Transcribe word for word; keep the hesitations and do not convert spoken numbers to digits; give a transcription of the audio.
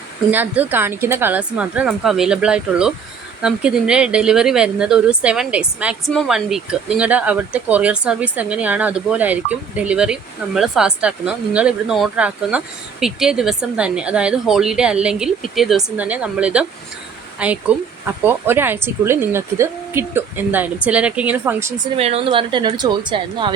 ഇതിനകത്ത് കാണിക്കുന്ന കളേഴ്സ് മാത്രമേ നമുക്ക് അവൈലബിൾ ആയിട്ടുള്ളൂ. നമുക്കിതിന്റെ ഡെലിവറി വരുന്നത് ഒരു seven days, maximum one week. നിങ്ങളുടെ അവിടുത്തെ കൊറിയർ സർവീസ് എങ്ങനെയാണോ അതുപോലെ ആയിരിക്കും ഡെലിവറി നമ്മൾ ഫാസ്റ്റ് ആക്കുന്നത്. നിങ്ങൾ ഇവിടുന്ന് ഓർഡർ ആക്കുന്ന പിറ്റേ ദിവസം തന്നെ, അതായത് ഹോളിഡേ അല്ലെങ്കിൽ പിറ്റേ ദിവസം തന്നെ നമ്മളിത് അയക്കും. അപ്പോൾ ഒരാഴ്ചയ്ക്കുള്ളിൽ നിങ്ങൾക്കിത് കിട്ടും എന്തായാലും. ചിലരൊക്കെ ഇങ്ങനെ ഫങ്ഷൻസിന് വേണമെന്ന് പറഞ്ഞിട്ട് എന്നോട് ചോദിച്ചായിരുന്നു.